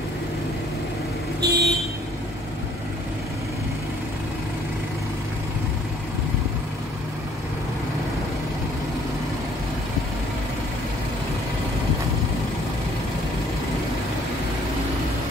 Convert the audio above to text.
(no speech)